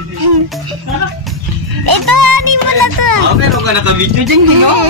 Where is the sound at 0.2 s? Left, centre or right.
Right.